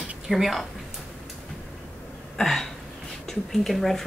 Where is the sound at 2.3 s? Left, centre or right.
Centre.